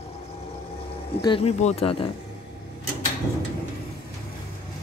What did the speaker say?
गर्मी बहुत ज़्यादा है।